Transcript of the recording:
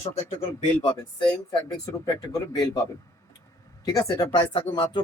সাথে একটা করে বেল পাবেন, সেম ফ্যাব্রিক্সের উপরে একটা করে বেল পাবেন, ঠিক আছে? এটা প্রাইস থাকবে মাত্র।